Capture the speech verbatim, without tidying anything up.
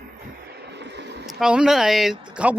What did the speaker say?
เอาผมเนอะไอ้เขา